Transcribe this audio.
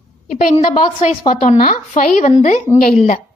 இப்போ இந்த box wise பார்த்தோம்னா 5 வந்து இங்கே இல்லை.